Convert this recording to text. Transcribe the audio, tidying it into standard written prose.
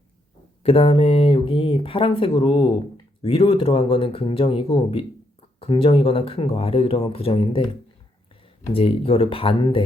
그 다음에 여기 파란색으로 위로 들어간 거는 긍정이고 긍정이거나 큰 거, 아래로 들어간 부정인데 이제 이거를 반대.